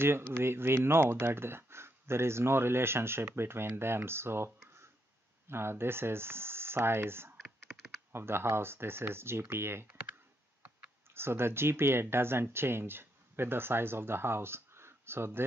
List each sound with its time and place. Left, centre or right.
0.0 s speech: right
11.1 s speech: right